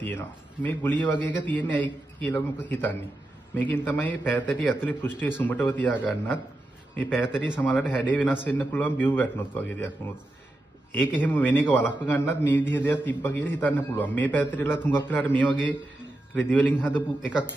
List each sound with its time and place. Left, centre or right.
0.0 s a man's voice: centre
11.2 s a man's voice: centre